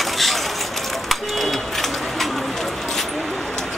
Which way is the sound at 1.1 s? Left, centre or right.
Centre.